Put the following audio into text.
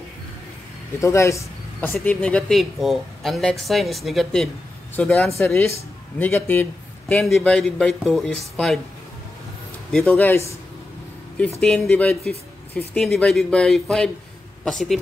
Ito guys, positive, negative. O, unlike sign is negative. So the answer is negative 10 divided by 2 is 5. Dito guys, 15 divided by 5, positive.